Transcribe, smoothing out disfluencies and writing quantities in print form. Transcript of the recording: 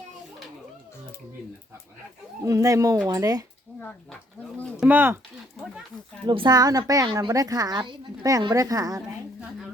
ได้หมู่อะเด้ บ่ ลูกสาวน่ะแป้งน่ะบ่ได้ขาด แป้งบ่ได้ขาด